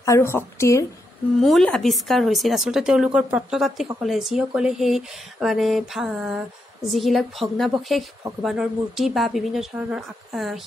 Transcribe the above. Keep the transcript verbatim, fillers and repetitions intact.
আৰু শক্তিৰ মূল আৱিষ্কাৰ হৈছিল আচলতে তেওঁলোকৰ প্ৰত্নতাত্ত্বিকসকলে, যিসকলে সেই মানে যিবিলাক ভগ্নাৱশেষ ভগৱানৰ মূৰ্তি বা বিভিন্ন ধৰণৰ।